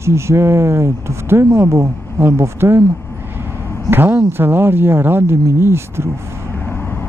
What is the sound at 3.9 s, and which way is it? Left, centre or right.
Speech, right.